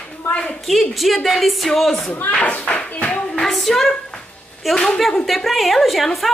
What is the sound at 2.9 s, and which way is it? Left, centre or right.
Clapping, left.